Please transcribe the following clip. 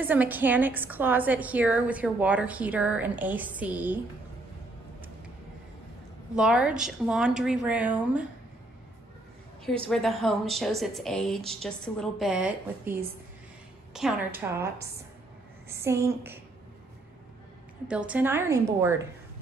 There's a mechanic's closet here with your water heater and AC. Large laundry room. Here's where the home shows its age just a little bit with these countertops, sink, built-in ironing board.